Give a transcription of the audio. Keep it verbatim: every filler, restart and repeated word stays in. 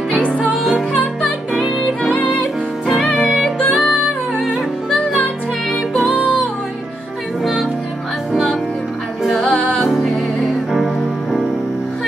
Be so caffeinated. Taylor, the latte boy. I love him, I love him, I love him.